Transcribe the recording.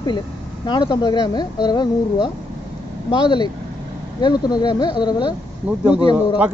Apple 450 gram, அதோட விலை 100 ரூபா. மாதுளை 790 கிராமு, அதோட விலை 150 ரூபா.